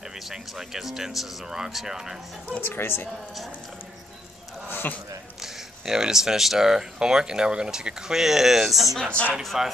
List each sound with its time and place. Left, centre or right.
0.2 s speech: centre
2.6 s speech: left
4.6 s a sound: left
5.4 s speech: centre